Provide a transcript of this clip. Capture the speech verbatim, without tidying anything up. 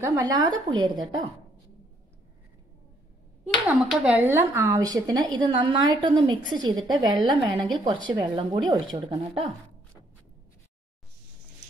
വല്ലാതെ പുളിയരുത് കേട്ടോ. ഇനി നമുക്ക് വെള്ളം ആവശ്യത്തിന് ഇത് നന്നായിട്ടൊന്ന് മിക്സ് ചെയ്തിട്ട് വെള്ളം വേണമെങ്കിൽ കുറച്ച് വെള്ളം കൂടി ഒഴിച്ചു കൊടുക്കണം കേട്ടോ.